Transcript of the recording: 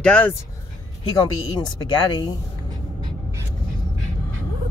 Does, he gonna be eating spaghetti.